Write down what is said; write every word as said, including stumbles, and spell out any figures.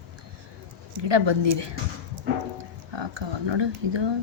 ಗಿಡ ಬಂದಿದೆ. ಹಾಕವ ನೋಡು ಇದು.